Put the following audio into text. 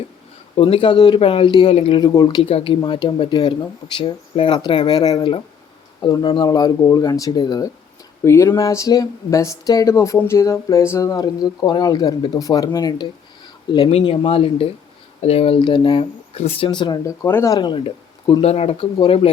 ഒന്നിക്കത് ഒരു പെനാൽറ്റിയോ അല്ലെങ്കിൽ ഒരു ഗോൾ കിക്കാക്കി മാറ്റാൻ പറ്റുമായിരുന്നു. പക്ഷേ പ്ലെയർ അത്ര അവെയർ ആയിരുന്നില്ല. അതുകൊണ്ടാണ് നമ്മൾ ആ ഒരു ഗോൾ കൺസിഡർ ചെയ്തത്. അപ്പോൾ ഈ ഒരു മാച്ചിൽ ബെസ്റ്റായിട്ട് പെർഫോം ചെയ്ത പ്ലേയേഴ്സ് എന്ന് പറയുന്നത് കുറേ ആൾക്കാരുണ്ട്. ഇപ്പോൾ ഫെർമിനുണ്ട്, ലെമിൻ യമാലുണ്ട്, അതേപോലെ തന്നെ ക്രിസ്റ്റൻസൺ ഉണ്ട്, കുറേ താരങ്ങളുണ്ട്, ഗുണ്ടനടക്കം കുറേ പ്ലേയേഴ്സ്.